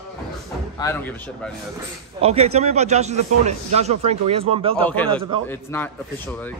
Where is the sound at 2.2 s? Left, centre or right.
Centre.